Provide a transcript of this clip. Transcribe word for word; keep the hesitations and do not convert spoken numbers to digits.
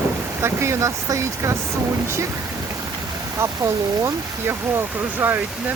Такий у нас стоїть красунчик. Аполлон. Його окружають не.